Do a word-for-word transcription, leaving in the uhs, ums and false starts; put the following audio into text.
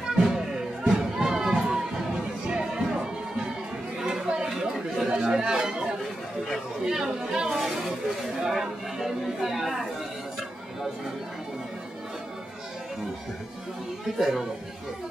Questa è roba.